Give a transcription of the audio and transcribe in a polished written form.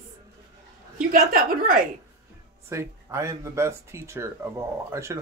You got that one right. See, I am the best teacher of all. I should